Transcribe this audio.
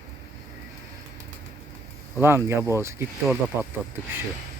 Ulan yaboz gitti orada patlattı kuşu.